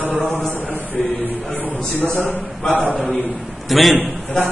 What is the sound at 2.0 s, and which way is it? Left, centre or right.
Speech, left.